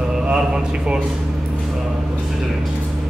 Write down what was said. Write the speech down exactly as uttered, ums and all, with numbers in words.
R one three four uh, refrigerant.